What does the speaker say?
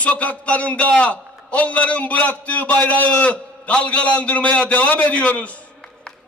Sokaklarında onların bıraktığı bayrağı dalgalandırmaya devam ediyoruz.